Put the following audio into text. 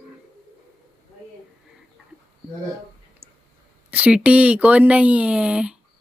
स्वीटी, कोण नाहीये.